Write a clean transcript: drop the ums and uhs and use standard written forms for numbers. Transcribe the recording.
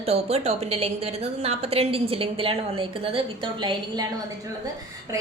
ടോപ്പിന്റെ ലെങ്ത് വരുന്നത് 42 ഇഞ്ച് ലെങ്തിലാണ് വന്നേക്കുന്നത്. വിത്തൗട്ട് ലൈനിങ്ങിലാണ് വന്നിട്ടുള്ളത്.